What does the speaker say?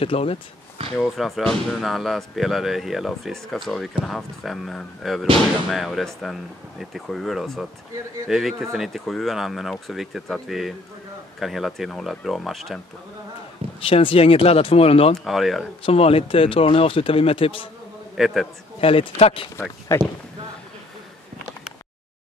Laget? Jo, framförallt nu när alla spelare är hela och friska så har vi kunnat haft 5 överåriga med och resten 97 då. Så att det är viktigt för 97orna, men också viktigt att vi kan hela tiden hålla ett bra matchtempo. Känns gänget laddat för morgondagen? Ja, det gör det. Som vanligt, Tor-Arne, avslutar vi med tips. 1-1. Härligt. Tack! Tack. Hej.